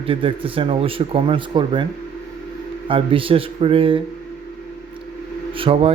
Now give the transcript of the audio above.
দেখতেছেন অবশ্যই কমেন্টস করবেন। আর বিশেষ করে সবাই।